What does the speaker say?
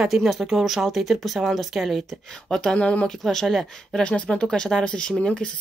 Taip, nes tokiu oru šalta eiti ir pusę valandos kelio eiti. O ta mokykla šalia. Ir aš nesuprantu, ką čia darosi ir šeimininkai.